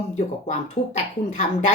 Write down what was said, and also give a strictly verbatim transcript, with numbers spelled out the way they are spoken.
อยู่กับความทุกข์แต่คุณทำได้